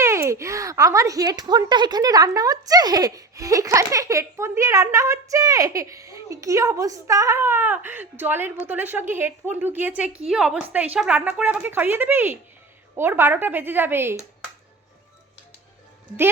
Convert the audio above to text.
আমার হেডফোনটা এখানে রান্না হচ্ছে, এখানে হেডফোন দিয়ে রান্না হচ্ছে। কি অবস্থা, জলের বোতলের সঙ্গে হেডফোন ঢুকিয়েছে, কি অবস্থা। এইসব রান্না করে আমাকে খাইয়ে দেবি? ওর 12টা বেজে যাবে। দে।